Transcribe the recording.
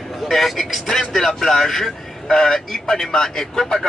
Extrême de la plage, Ipanema et Copacabana.